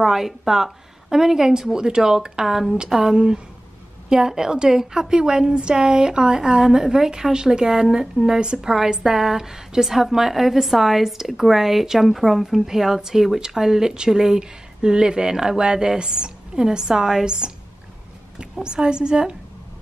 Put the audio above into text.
Right, but I'm only going to walk the dog and yeah, it'll do. Happy Wednesday. I am very casual again, no surprise there. Just have my oversized grey jumper on from PLT, which I literally live in. I wear this in a size, what size is it?